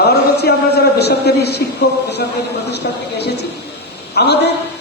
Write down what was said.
আবারও বলছি, আমরা যারা বেসরকারি শিক্ষক, বেসরকারি প্রতিষ্ঠান থেকে এসেছি, আমাদের।